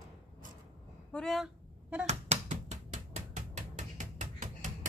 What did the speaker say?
모루야, 해라.